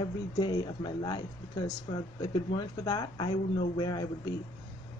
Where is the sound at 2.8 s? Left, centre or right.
Centre.